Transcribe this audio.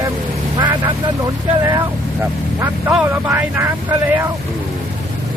มาทำถนนก็แล้ว ครับ ทำท่อระบายน้ำก็แล้ว อืม